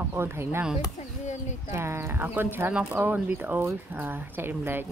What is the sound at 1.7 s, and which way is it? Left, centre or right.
Speech, right.